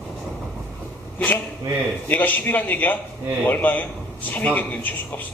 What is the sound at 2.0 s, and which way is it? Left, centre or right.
A man's voice, left.